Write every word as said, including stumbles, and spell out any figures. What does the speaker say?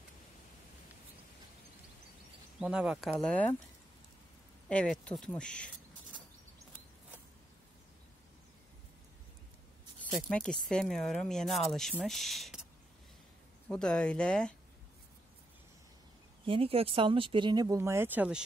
Buna bakalım. Evet, tutmuş. Sökmek istemiyorum. Yeni alışmış. Bu da öyle. Yeni kök salmış birini bulmaya çalışıyorum.